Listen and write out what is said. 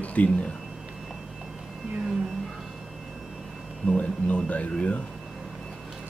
Thin, yeah. Yeah. No diarrhea.